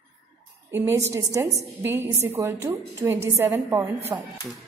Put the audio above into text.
Image distance B is equal to 27.5.